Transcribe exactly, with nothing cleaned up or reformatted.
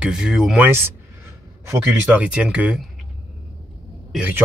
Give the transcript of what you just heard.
Vues au moins. Faut que l'histoire retienne que Héritier.